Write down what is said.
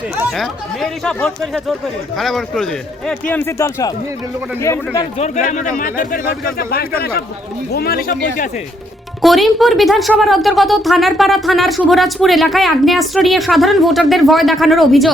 হ্যাঁ, মেয়েরই সব ভোট করেছে জোর করে। খারাপ ভোট করেছে। এ টিএমসি দল সব, টিএমসি দল জোর করে আমাদের মারধর করে ভোট করেছে। বাইশতলা সব বোমালি সব বসে আছে। করিমপুর বিধানসভার অন্তর্গত থানারপাড়া থানার শুভরাজপুর এলাকায় আগ্নেয়াস্ত্র নিয়ে সাধারণ ভোটারদের ভয় দেখানোর অভিযোগ।